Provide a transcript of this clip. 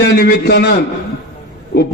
निमित्तानं.